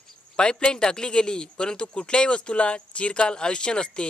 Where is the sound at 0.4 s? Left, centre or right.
Left.